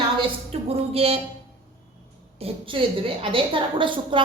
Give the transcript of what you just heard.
ನಾವು ಎಷ್ಟು ಗುರುಗೆ ಹೆಚ್ಚು ಇದ್ವಿ, ಅದೇ ಥರ ಕೂಡ ಶುಕ್ರ.